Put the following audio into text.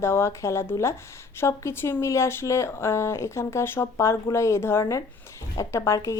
দাওয়া, খেলাধুলা সব কিছুই মিলে আসলে এখানকার সব পার্কগুলাই এ ধরনের। একটা পার্কে।